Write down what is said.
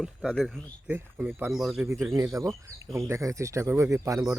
তাদের হাতে আমি পানবরজের ভিতরে নিয়ে যাব এবং দেখার চেষ্টা করবো যে পানবরজ।